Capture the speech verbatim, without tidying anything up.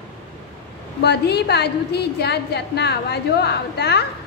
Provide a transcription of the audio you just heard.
બધી બાજુથી જાત જાતના અવાજો આવતા.